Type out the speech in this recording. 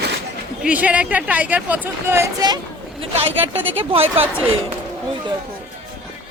ক্রিসের একটা টাইগার পছন্দ হয়েছে, কিন্তু টাইগারটা দেখে ভয় পাচ্ছে। ওই দেখো।